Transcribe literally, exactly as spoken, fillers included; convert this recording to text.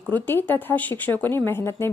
કૃતિ તથા શિક્ષકોની મહેનતને.